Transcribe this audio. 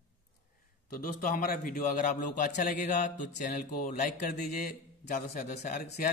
तो दोस्तों हमारा वीडियो अगर आप लोगों को अच्छा लगेगा तो चैनल को लाइक कर दीजिए, ज़्यादा से ज़्यादा शेयर।